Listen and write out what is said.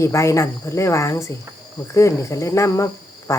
ใบนั่นเพิ่นเลยว่าจั่งซี้ มื้อคืนนี่ก็เลยนำมาฝั